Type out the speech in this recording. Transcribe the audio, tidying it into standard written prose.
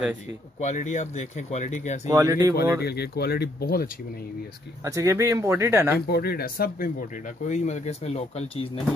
इसकी। क्वालिटी आप देखें, क्वालिटी कैसी, क्वालिटी बहुत अच्छी बनाई हुई है इसकी। अच्छा, ये भी इम्पोर्टेड है ना? इम्पोर्टेड है, सब इम्पोर्टेड है, कोई मतलब इसमें लोकल चीज़ नहीं।